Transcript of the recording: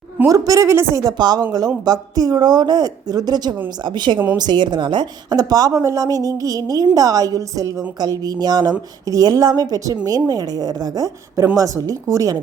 முற்பிறவியில் செய்த பாவங்களும் பக்தியோட ருத்ரஜபம் அபிஷேகமும் செய்கிறதுனால அந்த பாவம் எல்லாமே நீங்கி நீண்ட ஆயுள், செல்வம், கல்வி, ஞானம் இது எல்லாமே பெற்று மேன்மை அடைகிறதாக பிரம்மா சொல்லி கூறி அனுப்பி.